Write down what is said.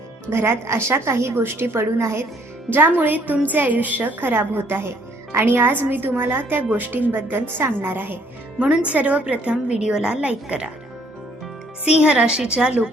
घरात अशा काही गोष्टी पडून आहेत ज्यामुळे तुमचे आयुष्य खराब होत आहे आणि आज मी तुम्हाला त्या गोष्टींबद्दल सांगणार आहे. म्हणून सर्वप्रथम व्हिडिओला लाईक करा. सिंह राशीच्या.